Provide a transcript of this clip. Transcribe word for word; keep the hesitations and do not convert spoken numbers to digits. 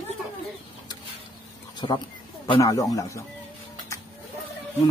Sarap. Panalo ang lasa.